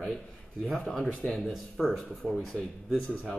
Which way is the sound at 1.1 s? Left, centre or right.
Left.